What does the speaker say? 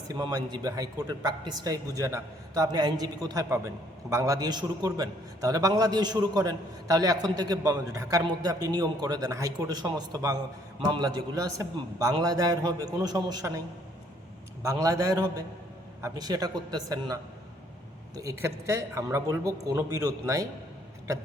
Maximum আইনজীবী হাইকোর্টের প্র্যাকটিসটাই বুঝে না। তো আপনি আইনজীবী কোথায় পাবেন? বাংলা দিয়ে শুরু করবেন? তাহলে বাংলা দিয়ে শুরু করেন। তাহলে এখন থেকে ঢাকার মধ্যে আপনি নিয়ম করে দেন, হাইকোর্টের সমস্ত মামলা যেগুলো আছে বাংলায় দায়ের হবে, কোনো সমস্যা নেই, বাংলায় দায়ের হবে। আপনি সেটা করতেছেন না। তো এক্ষেত্রে আমরা বলবো কোনো বিরোধ নাই। একটা।